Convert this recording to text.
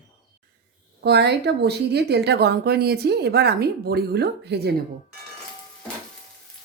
কড়াইটা বসিয়ে দিয়ে তেলটা গরম করে নিয়েছি। এবার আমি বড়িগুলো ভেজে নেব।